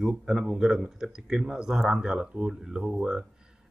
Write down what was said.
أنا بمجرد ما كتبت الكلمة ظهر عندي على طول اللي هو.